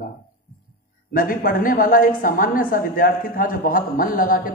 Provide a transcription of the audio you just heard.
मैं भी पढ़ने वाला एक सामान्य सा विद्यार्थी था जो बहुत मन लगा के।